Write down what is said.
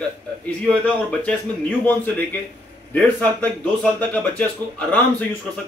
Easy हो जाता है। और बच्चा इसमें न्यू बॉर्न से लेके 1.5 साल तक, 2 साल तक का बच्चा इसको आराम से यूज कर सकता है।